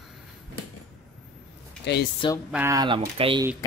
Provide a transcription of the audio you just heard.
Cây số 3 là một cây.